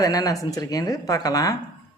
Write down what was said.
என்னென்ன செஞ்சுருக்கேன்னு பார்க்கலாம்.